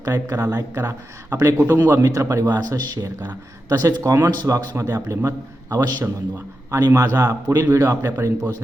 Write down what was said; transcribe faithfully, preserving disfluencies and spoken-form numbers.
Subscribe करा, like करा, आपले कुटुंब व मित्रपरिवारासह शेअर करा. तसेच कॉमेंट्स बॉक्समध्ये आपले मत अवश्य नोंदवा आणि माझा पुढील व्हिडिओ आपल्यापर्यंत पोहोचण्या.